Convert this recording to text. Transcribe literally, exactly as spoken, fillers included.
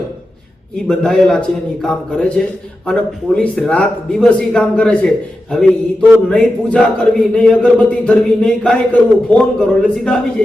એ બંધાયેલા છે અને એ કામ કરે છે અને પોલીસ રાત દિવસ ઈ કામ કરે છે. હવે ઈ તો નહીં પૂજા કરવી, નહીં અગરબત્તી ધરવી, નહીં કાંઈ કરવું, ફોન કરો એટલે સીધા આવી જાય.